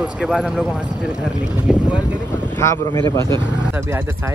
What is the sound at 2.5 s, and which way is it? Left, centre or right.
Speech, centre.